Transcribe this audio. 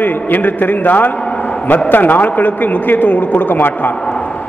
என்று தெரிந்தால் மற்ற நாட்களுக்கு முக்கியத்துவம் கொடுக்க மாட்டான்.